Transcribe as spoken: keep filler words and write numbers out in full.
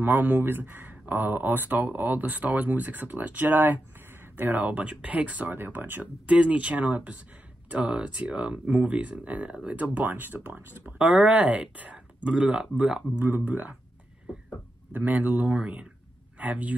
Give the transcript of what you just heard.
Marvel movies, uh, all Star, all the Star Wars movies except The Last Jedi. They got a whole bunch of Pixar. They got a bunch of Disney Channel episodes, uh, um, movies, and, and it's a bunch, it's a bunch, it's a bunch. All right. Blah, blah, blah, blah. The Mandalorian. Have you